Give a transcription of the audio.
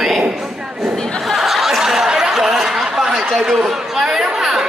เดี๋ยวนะฟังหายใจดู ไม่ต้องถาม